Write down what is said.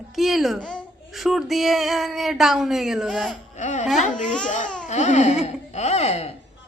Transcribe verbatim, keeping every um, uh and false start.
কি এলো, সুর দিয়ে ডাউন হয়ে গেল গা। হ্যাঁ। হ্যাঁ।